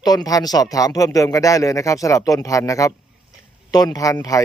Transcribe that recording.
ต้นพันธุ์สอบถามเพิ่มเติมกันได้เลยนะครับสำหรับต้นพันธุ์นะครับ ต้นพันธุ์ไผ่